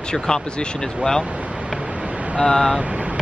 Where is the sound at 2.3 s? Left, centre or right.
Left.